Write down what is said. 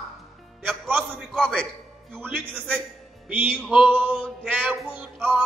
The cross will be covered. You will lift it and say, "Behold the wood of